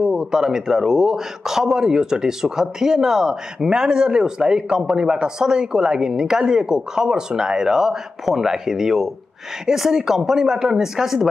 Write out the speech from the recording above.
तर मित्रहरू, खबर योचोटि सुखद थिएन। म्यानेजरले उसलाई कम्पनीबाट सधैँको लागि निकालिएको खबर सुनाएर फोन राखिदियो। यसरी कम्पनीबाट निष्कासित।